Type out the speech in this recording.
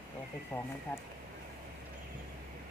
ตัว12บรรทัด